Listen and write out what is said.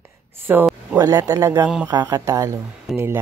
So, wala talagang makakatalo nila.